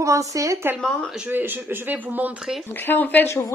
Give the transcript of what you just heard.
Commencer tellement je vais vous montrer. Donc là en fait je vous